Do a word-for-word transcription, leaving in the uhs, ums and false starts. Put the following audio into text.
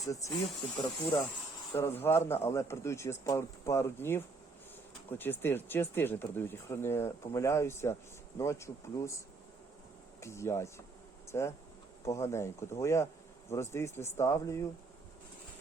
Зацвів, температура зараз гарна, але передають через пару, пару днів, хоч через тиждень, через тиждень передають, якщо не помиляюся, ночі плюс п'ять. Це поганенько. Того я в розріз не ставлю.